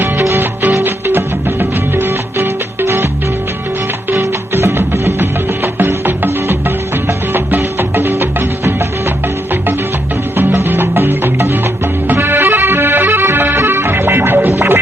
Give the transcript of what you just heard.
(no speech)